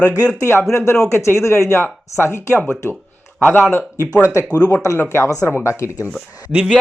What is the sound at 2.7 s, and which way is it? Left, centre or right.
Speech, left.